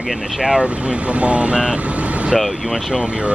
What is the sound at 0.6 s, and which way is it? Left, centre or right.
Speech, right.